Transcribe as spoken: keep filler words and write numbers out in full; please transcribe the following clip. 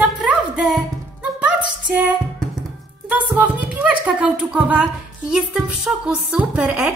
Naprawdę! No patrzcie! Dosłownie piłeczka kauczukowa. Jestem w szoku, super.